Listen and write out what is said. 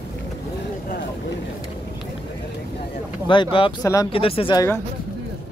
भाई बाब सलाम किधर से जाएगा?